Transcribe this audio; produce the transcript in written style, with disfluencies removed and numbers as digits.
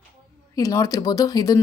ಇಲ್ಲಿ ನೋಡ್ತಿರ್ಬೋದು ಇದನ್ನು.